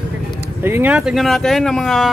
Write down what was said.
Sige nga, tignan natin ang mga